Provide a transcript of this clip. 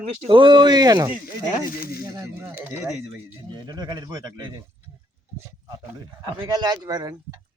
ওই হেন। আপনি খালি আইতে পারেন।